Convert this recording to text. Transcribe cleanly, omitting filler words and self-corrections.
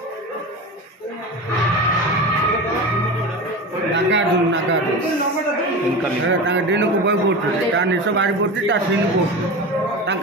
ନାଗାର୍ଜୁନ, ନାଗାର୍ଜୁନ। ତାଙ୍କ ଦିନକୁ ବହି ପଡ଼ୁଛି, ତା ନିଶ ବାହାରି ପଡ଼ୁଛି, ତା ସିନ ପଡ଼ୁଛି। ତାଙ୍କ।